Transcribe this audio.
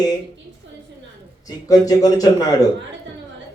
చిక్కించుకొనుచున్నాడు. చిక్కొంచుకొనుచున్నాడు. వాడు తన వల.